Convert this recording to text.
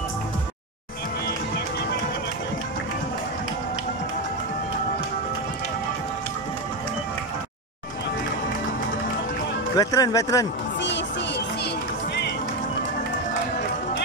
Veteran, veteran. C, C, C.